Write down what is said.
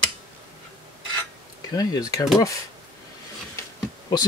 Okay, here's the cover off. What's